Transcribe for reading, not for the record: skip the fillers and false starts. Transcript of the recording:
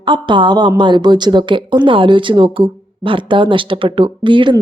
ആ പാവ അമ്മ അനുഭവിച്ചതൊക്കെ ഒന്ന് ആലോചിച്ച് നോക്കൂ. ഭർത്താവ് നഷ്ടപ്പെട്ടു, വീട്.